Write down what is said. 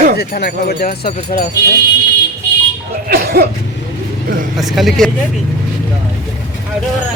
যে থানা খবর দেওয়া হচ্ছে, অফিসার আসছে। আজকাল কি?